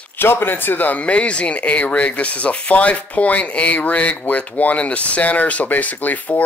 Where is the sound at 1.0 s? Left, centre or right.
Left.